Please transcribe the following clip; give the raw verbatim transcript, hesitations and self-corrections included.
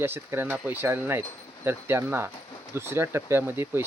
ज्या शेतकऱ्यांना पैसे आले नाहीत तर त्यांना दुसऱ्या टप्प्यामध्ये पैसे.